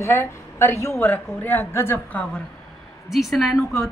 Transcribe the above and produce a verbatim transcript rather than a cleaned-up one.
है और you work हो रहा है, गजब का वर्क। जिसने नु को।